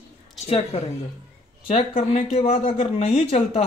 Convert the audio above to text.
Check करेंगे। Check करने के बाद अगर नहीं चलता।